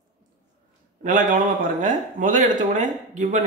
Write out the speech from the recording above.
நல்லா கவனமாக பாருங்கள். முதல் எடுத்த உடனே கிவன்.